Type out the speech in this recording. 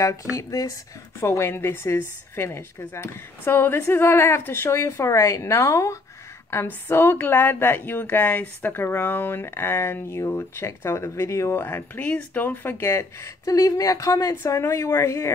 I'll keep this for when this is finished, so this is all I have to show you for right now. I'm so glad that you guys stuck around and you checked out the video, and please don't forget to leave me a comment so I know you were here.